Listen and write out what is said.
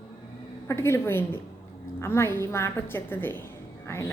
పట్టుకెళ్ళిపోయింది. అమ్మ ఈ మాట వచ్చేస్తుంది ఆయన.